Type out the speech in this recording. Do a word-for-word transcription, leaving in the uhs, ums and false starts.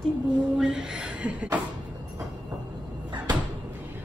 Petite boule.